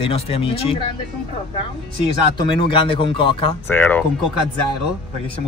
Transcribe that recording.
Dei nostri amici. Menù grande con coca? Sì, esatto, menù grande con coca. Zero. Con coca zero, perché siamo